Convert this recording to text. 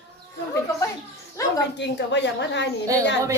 ความเป็นจริงก็บ่อยากมาทายนี่ เออ ได้ย่าน บ่เป